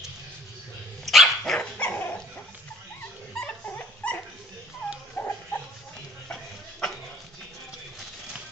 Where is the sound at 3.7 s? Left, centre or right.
Left.